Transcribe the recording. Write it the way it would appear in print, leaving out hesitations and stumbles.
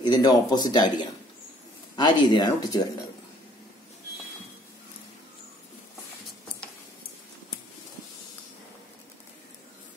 ഇതിന്റെ ഓപ്പോസിറ്റ് ആയിരിക്കണം. ആ രീതിയിലാണ് ഒട്ടിച്ചു വരേണ്ടത്.